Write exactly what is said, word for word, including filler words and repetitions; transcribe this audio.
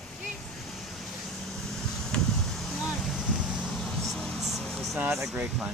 Three. One. This is not a great climb.